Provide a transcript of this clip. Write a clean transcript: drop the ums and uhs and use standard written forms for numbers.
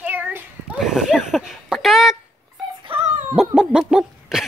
Scared. Oh, shoot. This is cold.